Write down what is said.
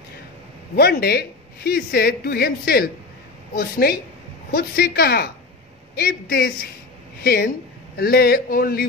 One day he said to himself, उसने खुद से कहा, if this hen lay only